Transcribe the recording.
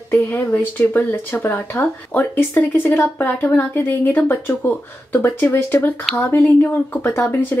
हैं वेजिटेबल लच्छा पराठा। और इस तरीके से अगर आप पराठा बना के देंगे ना बच्चों को, तो बच्चे वेजिटेबल खा भी लेंगे और उनको पता भी नहीं चलेगा।